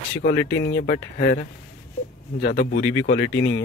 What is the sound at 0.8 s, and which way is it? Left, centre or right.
Speech, left.